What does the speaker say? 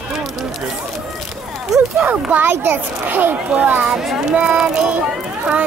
You can buy this paper at many.